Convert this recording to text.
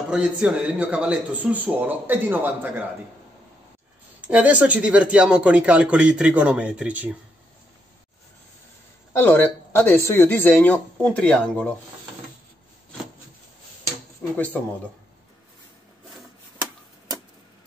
La proiezione del mio cavalletto sul suolo è di 90 gradi. E adesso ci divertiamo con i calcoli trigonometrici. Allora, adesso io disegno un triangolo in questo modo.